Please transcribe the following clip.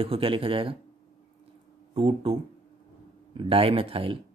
देखो क्या लिखा जाएगा, 2,2 डाईमेथाइल।